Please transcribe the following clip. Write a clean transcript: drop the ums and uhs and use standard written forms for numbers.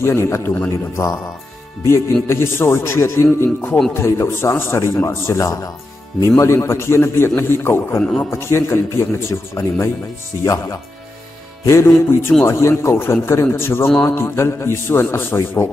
Pathianin a tum a ni lova. Biakin te hi sawi thiatin inkhawm thei loh 7000 mah sela, mimalin Pathian a biakna hi kohhran anga Pathian kan biakna chu a ni mai si a. He lungpui chungah hian kohhran ka rem chho anga tih Lal Isuan a sawi pawh.